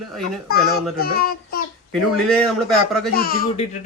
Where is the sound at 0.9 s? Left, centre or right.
Left.